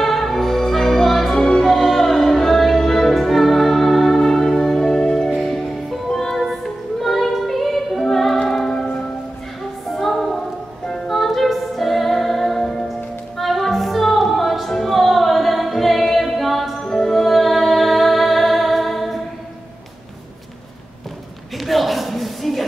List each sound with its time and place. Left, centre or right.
0.0 s music: centre
1.4 s music: centre
1.7 s music: centre
3.2 s music: centre
4.2 s music: centre
8.7 s music: left
9.8 s music: centre
12.5 s music: centre
13.4 s music: centre
16.8 s music: centre
21.5 s a sound: centre